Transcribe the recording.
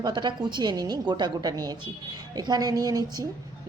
পাতাটা কুচিয়ে নিইনি, গোটা গোটা নিয়েছি। এখানে নিয়ে নিচ্ছি।